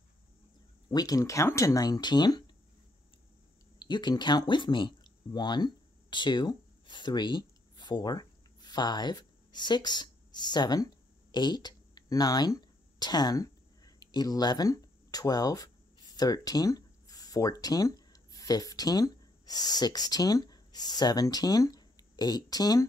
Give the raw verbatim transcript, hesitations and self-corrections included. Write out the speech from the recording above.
We can count to nineteen. You can count with me. one, two, three, four, five, six, seven, eight, nine, ten, eleven, twelve, thirteen, fourteen, fifteen, sixteen, seventeen, eighteen,